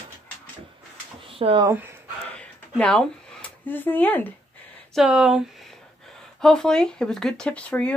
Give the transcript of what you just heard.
So now this is the end. So hopefully it was good tips for you.